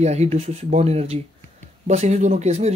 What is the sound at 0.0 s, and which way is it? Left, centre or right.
Speech, right.